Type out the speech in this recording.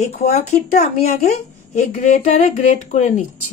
এই খোয়া ক্ষীরটা আমি আগে এই গ্রেটারে গ্রেট করে নিচ্ছি।